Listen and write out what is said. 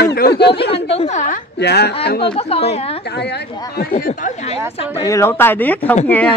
Cô biết anh Tuấn hả? Dạ. À, cô có coi hả? Trời ơi, cô coi tối ngày. Bị lỗ tai điếc không nghe.